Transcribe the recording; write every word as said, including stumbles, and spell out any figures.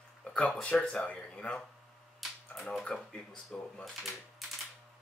A couple shirts out here, you know? I know a couple people spilled mustard.